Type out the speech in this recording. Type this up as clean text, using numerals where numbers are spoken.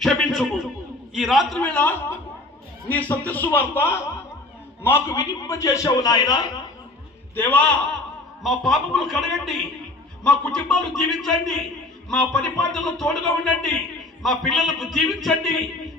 క్షమించుము. ఈ రాత్రి వేళ నీ సత్యసువార్త మాకు వినింపజేశావు నాయన. దేవా, మా పాపములు కడగండి, మా కుటుంబాలు దీవించండి, మా పరిపాటల్లో తోడుగా ఉండండి, మా పిల్లలకు దీవించండి.